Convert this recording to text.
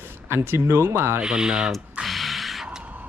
Ăn chim nướng mà lại còn.